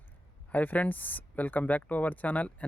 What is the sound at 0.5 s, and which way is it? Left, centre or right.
Speech, left.